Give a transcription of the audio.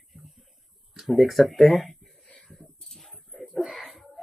देख सकते हैं।